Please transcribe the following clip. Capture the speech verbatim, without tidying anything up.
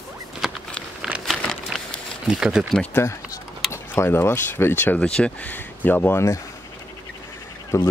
Dikkat etmekte fayda var ve içerideki yabani.